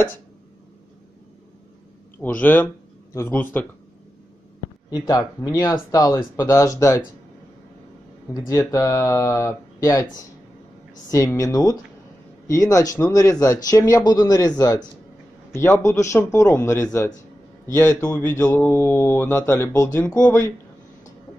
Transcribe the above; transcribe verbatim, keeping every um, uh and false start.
Уже сгусток. Итак, мне осталось подождать где-то пять-семь минут и начну нарезать. Чем я буду нарезать? Я буду шампуром нарезать. Я это увидел у Натальи Болденковой.